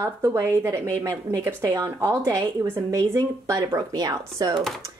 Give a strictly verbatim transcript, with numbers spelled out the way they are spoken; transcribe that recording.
Love the way that it made my makeup stay on all day. It was amazing, but it broke me out. So